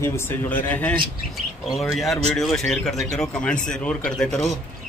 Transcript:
ही मुझसे जुड़े रहे हैं। और यार वीडियो को शेयर कर दे करो, कमेंट्स ज़रूर कर दे करो।